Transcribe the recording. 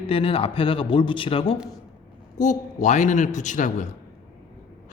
때는 앞에다가 뭘 붙이라고? 꼭 y는을 붙이라고요.